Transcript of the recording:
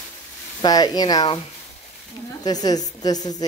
But, you know, this is the